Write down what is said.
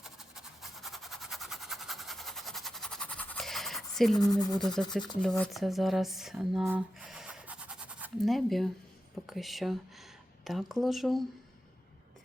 Сильно не буду зациклюватися зараз на небі, поки що так ложу.